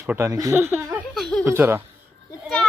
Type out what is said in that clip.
కోటానికి కూర్చోరా.